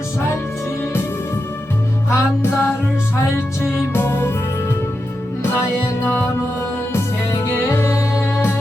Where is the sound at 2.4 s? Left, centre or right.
Left.